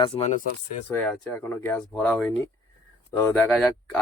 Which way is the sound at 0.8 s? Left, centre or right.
Centre.